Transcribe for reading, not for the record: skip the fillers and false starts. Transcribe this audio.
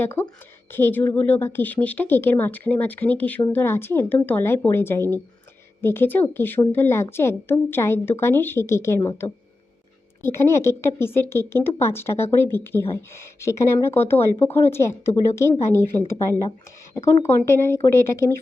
দেখো খেজুরগুলো বা কিশমিশটা কেকের মাঝখানে মাঝখানে কি সুন্দর আছে, একদম তলায় পড়ে যায়নি। দেখেছো কি সুন্দর লাগছে, একদম চায়ের দোকানের সেই কেকের মতো। এখানে এক একটা পিসের কেক কিন্তু 5 টাকা করে বিক্রি হয়। সেখানে আমরা কত অল্প খরচে এতগুলো কেক বানিয়ে ফেলতে পারলাম। এখন কন্টেনারে করে এটাকে আমি